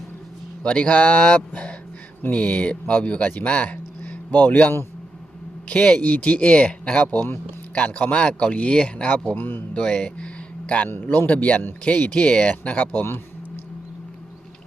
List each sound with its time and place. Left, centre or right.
0.6 s speech: left
5.6 s speech: left
9.3 s speech: left
9.8 s speech: left
10.8 s speech: left